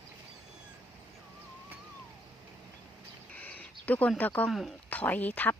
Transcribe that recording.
ทุกคนตากล้องถอยทับ